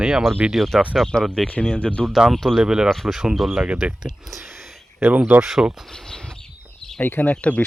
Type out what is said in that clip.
নেই, আমার ভিডিওতে আছে, আপনারা দেখে নিন যে দুর্দান্ত লেভেলের আসলে সুন্দর লাগে দেখতে। এবং দর্শক, এইখানে একটা